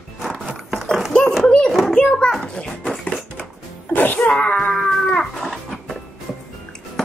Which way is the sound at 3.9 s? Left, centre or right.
Left.